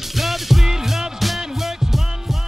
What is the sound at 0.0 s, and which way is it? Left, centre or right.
Music, centre.